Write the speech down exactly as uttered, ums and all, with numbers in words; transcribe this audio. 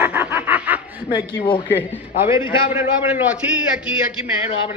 Me equivoqué. A ver, hija, ábrelo, ábrelo. Aquí, aquí, aquí mero, ábrelo.